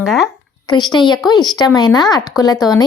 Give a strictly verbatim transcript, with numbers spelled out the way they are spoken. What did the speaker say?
కృష్ణయ్యకు ఇష్టమైన అటుకులతోని.